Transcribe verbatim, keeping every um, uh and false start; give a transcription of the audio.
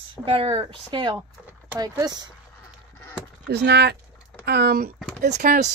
Better scale. Like this is not, um, it's kind of